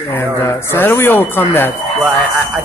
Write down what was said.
And so how do we overcome that? Well, I